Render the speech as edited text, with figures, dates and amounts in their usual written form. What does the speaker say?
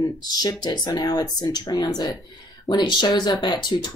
shipped it, so now it's in transit. When it shows up at 220.